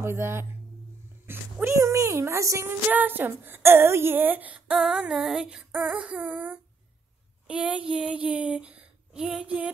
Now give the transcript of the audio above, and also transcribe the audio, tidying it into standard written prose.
That. What do you mean? My singing's awesome. Oh yeah, all night, uh-huh. Yeah, yeah, yeah. Yeah, yeah.